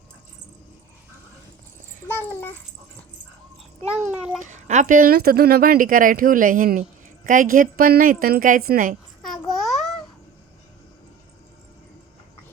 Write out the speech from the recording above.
लग्नाला. आपल्याला नुसतं धुणं भांडी करायला ठेवलंय ह्यांनी, काय घेत पण नाही तर काहीच नाही. अगं.